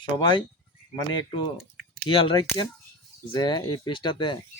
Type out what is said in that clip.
সবাই মানে একটু খেয়াল রাখেন যে এই পেজটাতে।